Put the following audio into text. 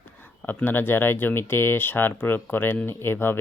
আপনারা যারাই জমিতে সার প্রয়োগ করেন এভাবে।